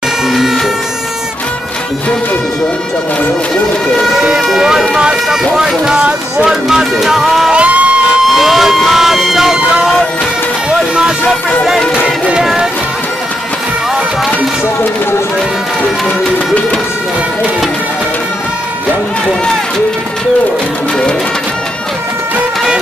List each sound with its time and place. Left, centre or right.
0.3 s a sound: centre
4.1 s speech: centre
7.5 s music: right
8.3 s speech: centre
10.7 s speech: centre